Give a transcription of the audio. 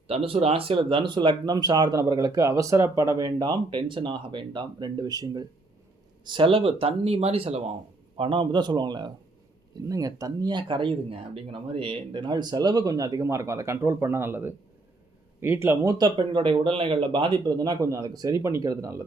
தனுசு ராசியில் தனுசு லக்னம் சார்ந்த நபர்களுக்கு அவசரப்பட வேண்டாம், டென்ஷன் ஆக வேண்டாம். ரெண்டு விஷயங்கள். செலவு தண்ணி மாதிரி செலவாகும். பணம் அப்படி தான் சொல்லுவாங்களே, என்னங்க தண்ணியாக கரையுதுங்க அப்படிங்கிற மாதிரி இந்த நாள் செலவு கொஞ்சம் அதிகமாக இருக்கும். அதை கண்ட்ரோல் பண்ணால் நல்லது. வீட்டில் மூத்த பெண்களுடைய உடல்நிலைகளில் பாதிப்பு இருந்ததுன்னா கொஞ்சம் அதுக்கு சரி பண்ணிக்கிறது நல்லது.